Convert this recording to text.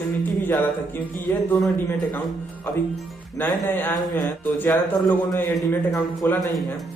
भी ज्यादा था, क्योंकि ये दोनों डीमैट अकाउंट अभी नए नए आए हुए हैं, तो ज्यादातर लोगों ने ये डीमैट अकाउंट खोला नहीं है।